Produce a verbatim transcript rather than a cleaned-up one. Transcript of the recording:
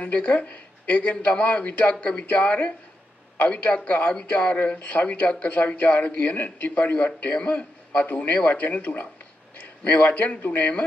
දෙක. ඒකෙන් තමා විතක්ක විචාර, අවිතක්ක අවිචාර, සවිතක්ක සවිචාර කියන ත්‍රිපරිවට්ටයම මතුවුනේ වචන තුනක්. මේ වචන තුනේම.